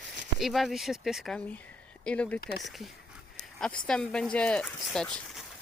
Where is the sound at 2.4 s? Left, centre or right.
Left.